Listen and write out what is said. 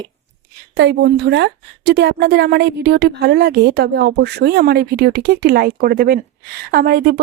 তাই বন্ধুরা, যদি আপনাদের আমার এই ভিডিওটি ভালো লাগে তবে অবশ্যই আমার এই ভিডিওটিকে একটি লাইক করে দেবেন। আমার এই দিব্য